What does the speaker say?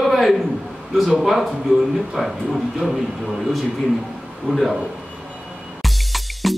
Ìjọba ìlú ló sọ pé àtùjọ nípàdé òdìjọ́ mi ìjọ rẹ̀ ó ṣe kí ni ó dàbọ̀.